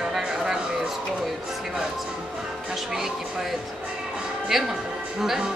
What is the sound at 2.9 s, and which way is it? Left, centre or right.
Speech, centre.